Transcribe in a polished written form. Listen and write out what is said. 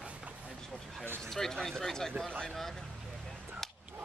3:23, take one, A marker.